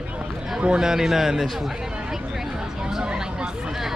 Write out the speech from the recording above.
$4.99 this one.